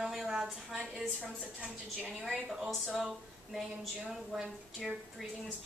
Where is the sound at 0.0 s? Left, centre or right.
Centre.